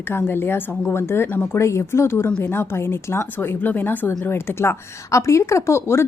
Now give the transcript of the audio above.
இருக்காங்க இல்லையா? ஸோ அவங்க வந்து நம்ம கூட எவ்வளோ தூரம் வேணால் பயணிக்கலாம். ஸோ எவ்வளோ வேணால் சுதந்திரம் எடுத்துக்கலாம். அப்படி இருக்கிறப்போ ஒரு